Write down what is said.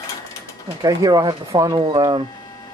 Okay, here I have the final